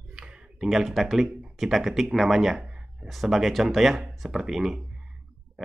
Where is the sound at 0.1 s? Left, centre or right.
Centre.